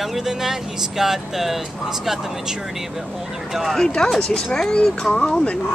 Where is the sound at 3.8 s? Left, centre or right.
Centre.